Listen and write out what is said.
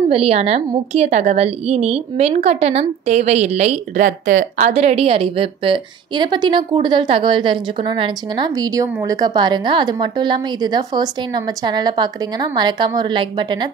வெளியான முக்கிய தகவல், இனி மின் கட்டணம் தேவையில்லை, ரத்து, அதிரடி அறிவிப்பு. இதை பற்றின கூடுதல் தகவல் தெரிஞ்சுக்கணும்னு நினச்சிங்கன்னா வீடியோ முழுக்க பாருங்கள். அது மட்டும் இல்லாமல் இதுதான் ஃபர்ஸ்ட் டைம் நம்ம சேனலை பார்க்குறீங்கன்னா மறக்காமல் ஒரு லைக் பட்டனை